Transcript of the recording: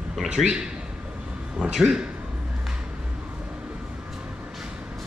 Want a treat? Want a treat?